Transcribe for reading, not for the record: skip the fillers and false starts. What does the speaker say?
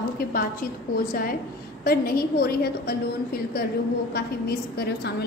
कि बातचीत हो जाए, पर नहीं हो रही है तो अलोन फील कर रहे हो, काफ़ी मिस कर रहे हो सामने।